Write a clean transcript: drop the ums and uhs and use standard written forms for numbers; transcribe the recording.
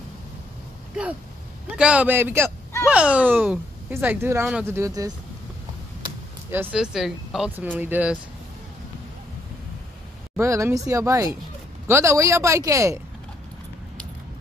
Go. Go, baby, go. Whoa. He's like, dude, I don't know what to do with this. Your sister ultimately does. Bro, let me see your bike. Go though, where your bike at?